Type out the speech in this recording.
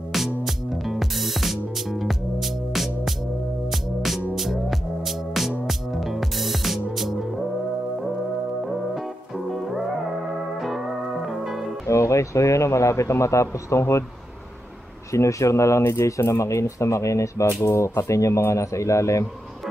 Okay, so yun, malapit na matapos tong hood. Sinusure na lang ni Jason na makinis na makinis bago katin yung mga nasa ilalim.